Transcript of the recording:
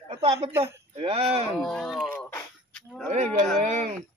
Natakot na. Ayan. Oh. Ay, galing.